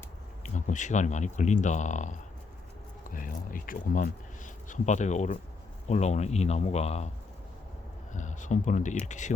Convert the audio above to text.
이만큼 시간이 많이 걸린다 거예요. 이 조그만 손바닥에 올라오는 이 나무가 손 보는데 이렇게 시간.